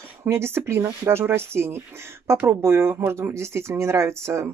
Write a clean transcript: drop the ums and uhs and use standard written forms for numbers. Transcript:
У меня дисциплина даже у растений. Попробую, может, действительно не нравится.